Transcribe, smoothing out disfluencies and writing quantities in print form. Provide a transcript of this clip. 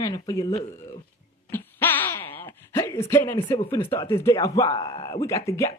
For your love. Hey, it's K97 finna start this day off right. We got the gap.